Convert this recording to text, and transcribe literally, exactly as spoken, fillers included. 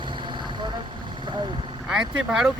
અહીંથી ભાડું.